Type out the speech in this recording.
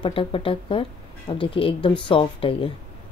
पटक पटक कर। अब देखिए एकदम सॉफ्ट है ये।